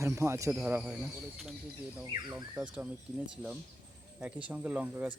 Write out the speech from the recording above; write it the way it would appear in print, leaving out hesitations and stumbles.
আর মাছও ধরা হয় না। বলেছিলাম যে লঙ্কা গাছটা আমি কিনেছিলাম, একই সঙ্গে লঙ্কা গাছ।